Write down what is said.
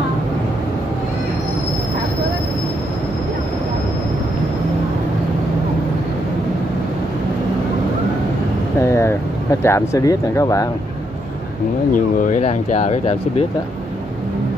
Đây là cái trạm xe buýt này các bạn, có nhiều người đang chờ cái trạm xe buýt đó.